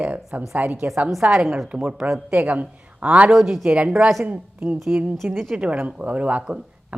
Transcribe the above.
സംസാരിക്കുക. സംസാരങ്ങൾ പ്രത്യേകം ആലോചിച്ച് രണ്ടു പ്രാവശ്യം ചിന്തിച്ചിട്ട് വേണം ഓരോ വാക്കും.